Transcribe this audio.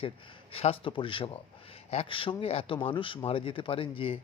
স্বাস্থ্য পরিষেবা। একসঙ্গে এত মানুষ মারা যেতে পারেন যে।